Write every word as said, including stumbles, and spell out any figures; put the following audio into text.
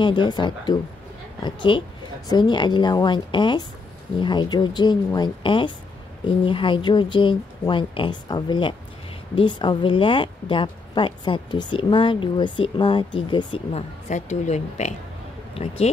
Ada satu. Okey. So ni adalah one S, ni hydrogen one S, ini hydrogen one S overlap. This overlap dapat satu sigma, dua sigma, tiga sigma, satu lone pair. Okey.